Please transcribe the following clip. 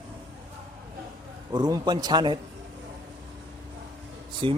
Room पण छान आहेत. स्विमिंग.